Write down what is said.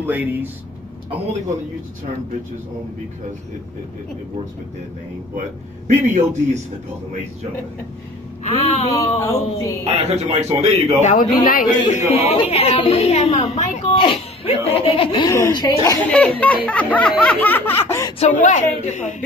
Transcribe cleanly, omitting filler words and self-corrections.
Ladies. I'm only going to use the term bitches only because it works with their name, but BBOD is in the building, ladies and gentlemen. BBOD. I gotta cut your mics on. There you go. That would be nice. There you go. We had my Michael. We were thinking we were going to change the name today. To what?